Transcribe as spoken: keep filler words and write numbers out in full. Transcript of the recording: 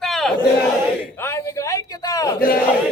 కార్మికుల ఐక్యత.